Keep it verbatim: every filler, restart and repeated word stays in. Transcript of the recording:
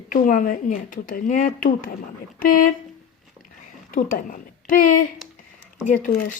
Tu mamy, nie, tutaj nie, tutaj mamy P. Tutaj mamy P. Gdzie tu jeszcze?